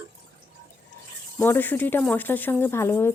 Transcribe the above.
মটরশুঁটিটা মশলার সঙ্গে ভালোভাবে।